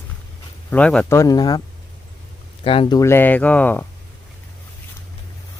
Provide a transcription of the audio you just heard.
100 กว่าต้นนะครับ การดูแลก็